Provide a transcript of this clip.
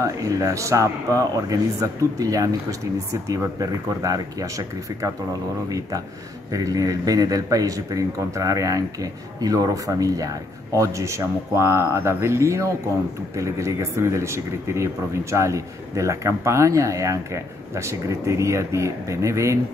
Il SAP organizza tutti gli anni questa iniziativa per ricordare chi ha sacrificato la loro vita per il bene del paese, per incontrare anche i loro familiari. Oggi siamo qua ad Avellino con tutte le delegazioni delle segreterie provinciali della Campania e anche la segreteria di Benevento.